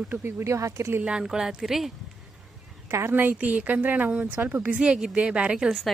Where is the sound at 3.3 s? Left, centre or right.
Centre.